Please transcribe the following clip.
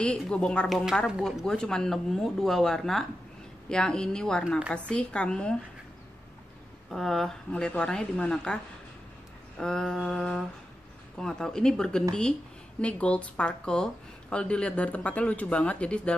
Gue bongkar-bongkar, gue cuma nemu dua warna. Yang ini warna apa sih kamu? Ngelihat warnanya di manakah? Gue nggak tahu. Ini burgundy, ini gold sparkle. Kalau dilihat dari tempatnya lucu banget. Jadi